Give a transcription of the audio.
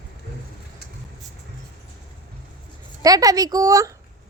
Tata દીકુ.